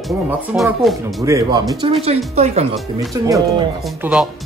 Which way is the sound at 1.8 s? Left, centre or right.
Centre.